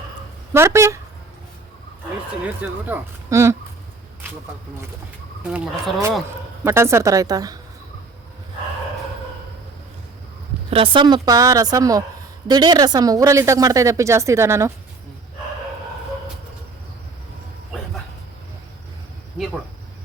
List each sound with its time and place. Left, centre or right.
0.5 s a woman's voice: centre
2.6 s a woman's voice: centre
5.4 s a woman's voice: centre
10.7 s a woman's voice: right